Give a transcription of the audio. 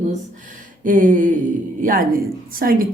Yani sen git.